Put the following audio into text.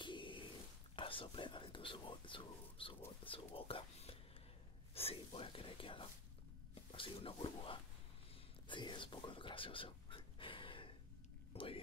Que sople adentro su boca. Sí, voy a querer que haga así una burbuja. Sí, es un poco gracioso. Muy bien.